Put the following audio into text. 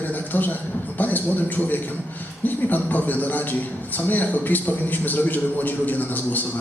Redaktorze, bo pan jest młodym człowiekiem, niech mi pan powie, doradzi, co my jako PiS powinniśmy zrobić, żeby młodzi ludzie na nas głosowali.